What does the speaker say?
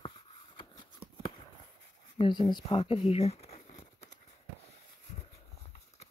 Goes in his pocket here.